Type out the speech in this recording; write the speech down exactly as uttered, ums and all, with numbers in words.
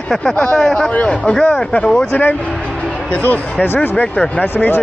Hi, how are you? I'm good. What was your name? Jesus. Jesus Victor. Nice to meet you.